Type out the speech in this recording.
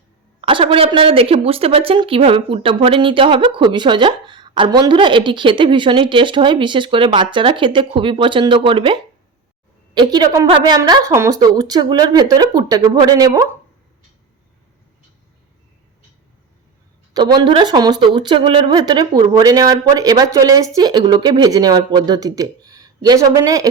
আশা করি আপনারা দেখে বুঝতে পারছেন কিভাবে পুরটা ভরে নিতে হবে, খুবই সোজা। আর বন্ধুরা, এটি খেতে ভীষণই টেস্ট হয়, বিশেষ করে বাচ্চারা খেতে খুবই পছন্দ করবে। একই রকমভাবে আমরা সমস্ত উচ্ছেগুলোর ভেতরে পুরটাকে ভরে নেব। তো বন্ধুরা, সমস্ত উচ্ছেগুলোর ভেতরে পুর ভরে নেওয়ার পর এবার চলে এসেছি এগুলোকে ভেজে নেওয়ার পদ্ধতিতে। গ্যাস ওভেনে।